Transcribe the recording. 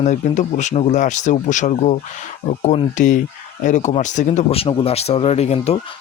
কিন্তু প্রশ্নগুলো আসছে, উপসর্গ কোনটি, এরকম আসছে কিন্তু প্রশ্নগুলো আসছে অলরেডি কিন্তু।